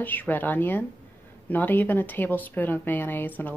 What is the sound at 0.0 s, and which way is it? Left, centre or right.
A woman's voice, left.